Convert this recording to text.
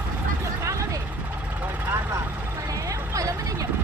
เหยียบคาดแล้วดิ ปล่อยคานป่ะ ปล่อยแล้วปล่อยแล้วไม่ได้เหยียบ